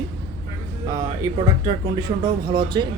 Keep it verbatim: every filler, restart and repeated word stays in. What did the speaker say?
এই প্রোডাক্টটার কন্ডিশনটাও ভালো আছে।